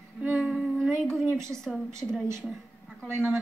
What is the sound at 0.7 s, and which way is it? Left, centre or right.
A woman's voice, centre.